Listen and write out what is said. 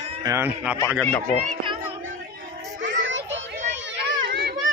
Ayan, napakaganda po.